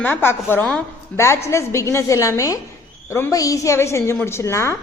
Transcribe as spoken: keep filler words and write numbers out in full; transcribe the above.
நம்ம பார்க்க போகிறோம். பேச்சுலர்ஸ், பிகினர்ஸ் எல்லாமே ரொம்ப ஈஸியாகவே செஞ்சு முடிச்சிடலாம்.